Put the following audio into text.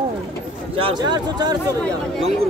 400 400 भैया। मंगूर।